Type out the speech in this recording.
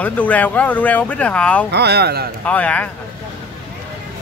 Đến đu đeo có đu đeo không biết được không? Thôi thôi. Thôi hả?